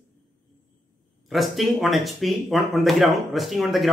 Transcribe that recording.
Resting on HP, on the ground, resting on the ground.